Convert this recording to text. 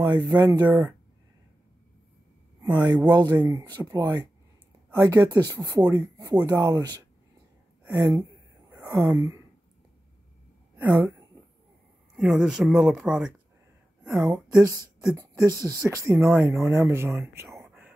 My vendor, my welding supply. I get this for $44, and now, you know, this is a Miller product. Now this is $69 on Amazon, so.